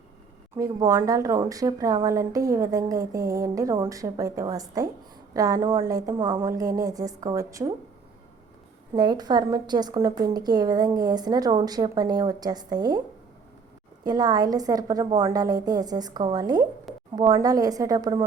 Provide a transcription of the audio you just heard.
మీకు బోండాలు round shape రావాలంటే ఈ విధంగా అయితే వేయండి, రౌండ్ షేప్ అయితే వస్తాయి. రాని వాళ్ళు అయితే మామూలుగానే వేసేసుకోవచ్చు. నైట్ ఫర్మెంట్ చేసుకున్న పిండికి ఏ విధంగా వేసినా రౌండ్ షేప్ అనేవి వచ్చేస్తాయి. ఇలా ఆయిల్ సరిపడా బోండాలు అయితే వేసేసుకోవాలి. బోండాలు వేసేటప్పుడు.